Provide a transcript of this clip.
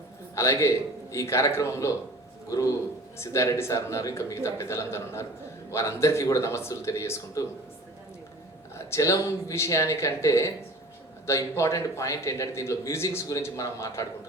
అలాగే ఈ కార్యక్రమంలో గురువు సిద్ధారెడ్డి సార్ ఉన్నారు, ఇంకా మిగతా పెద్దలందరూ ఉన్నారు. వారందరికీ కూడా నమస్తులు తెలియజేసుకుంటూ, చలం విషయానికంటే the important point ఏంటంటే దీంట్లో మ్యూజిక్స్ గురించి మనం మాట్లాడుకుంటున్నాం.